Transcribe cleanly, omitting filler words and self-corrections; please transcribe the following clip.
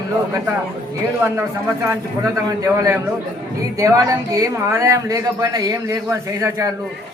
గత 700 సంవత్సరాల నుంచి పురాతనమైన దేవాలయంలో ఈ దేవాలయంకి ఏం ఆదాయం లేకపోయినా శేషాచార్యులు.